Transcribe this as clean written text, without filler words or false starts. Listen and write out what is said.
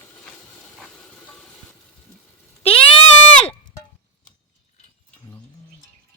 તેલ.